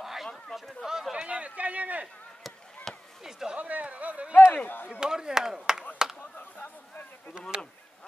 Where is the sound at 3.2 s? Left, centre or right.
Centre.